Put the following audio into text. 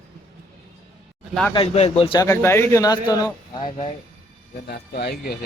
એટલે આકાશભાઈ બોલશે. આકાશભાઈ, આવી ગયો નાસ્તોનો? હા ભાઈ, જો નાસ્તો આવી ગયો છે.